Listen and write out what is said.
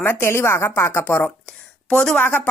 தெளிவாக பார்க்க போறோம். பொதுவாக